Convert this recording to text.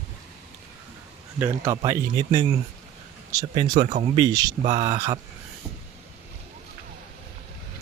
เดินต่อไปอีกนิดนึง จะเป็นส่วนของ beach bar ครับ